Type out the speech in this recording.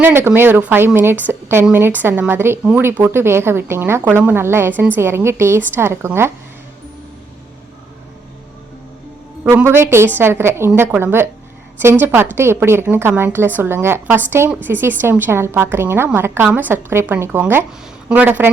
ஒன்றுக்குமே ஒரு 5 minutes 10 minutes அந்த மாதிரி மூடி போட்டு வேக விட்டிங்கன்னா குழம்பு நல்லா எசன்ஸ் இறங்கி டேஸ்ட்டாக இருக்குங்க. ரொம்பவே டேஸ்ட்டாக இருக்கிற இந்த குழம்பு செஞ்சு பார்த்துட்டு எப்படி இருக்குன்னு கமெண்ட்டில் சொல்லுங்கள். ஃபஸ்ட் டைம் சிசிஸ் டைம் சேனல் பார்க்குறீங்கன்னா மறக்காமல் சப்ஸ்கிரைப் பண்ணிக்கோங்க. உங்களோட